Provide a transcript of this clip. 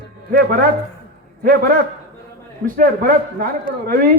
ಹೇ ಭರತ್, ಹೇ Bharat, mister Bharat, ನಾನು ಕಣೋ ರವಿ.